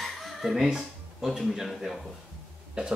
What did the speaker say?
Tenéis 8 millones de ojos.